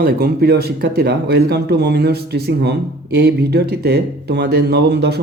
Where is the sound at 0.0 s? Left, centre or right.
Right.